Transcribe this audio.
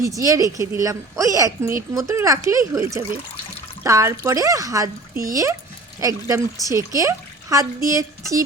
ভিজিয়ে রেখে দিলাম, ওই 1 মিনিট মতন রাখলেই হয়ে যাবে। তারপরে হাত দিয়ে একদম ছেঁকে হাত দিয়ে।